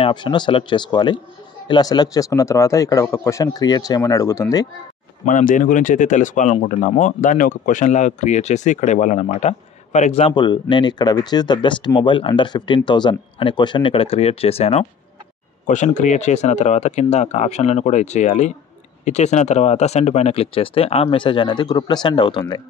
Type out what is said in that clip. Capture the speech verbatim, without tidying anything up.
Option select చేసుకోవాలి. ఇలా select చేసుకున్న తర్వాత ఇక్కడ ఒక క్వశ్చన్ క్రియేట్ చేయమని అడుగుతుంది. మనం దేని గురించి అయితే తెలుసుకోవాలనుకుంటున్నామో దాన్ని ఒక క్వశ్చన్ లాగా క్రియేట్ చేసి ఇక్కడ ఇవ్వాలన్నమాట. ఫర్ ఎగ్జాంపుల్ నేను ఇక్కడ which is the best mobile under fifteen thousand అనే క్వశ్చన్ ఇక్కడ క్రియేట్ చేశాను. క్వశ్చన్ క్రియేట్ చేసిన తర్వాత కింద ఆప్షన్లను కూడా ఇచ్చేయాలి. ఇచ్చేసిన తర్వాత సెండ్ పైన క్లిక్ చేస్తే ఆ మెసేజ్ అనేది గ్రూప్లో సెండ్ అవుతుంది.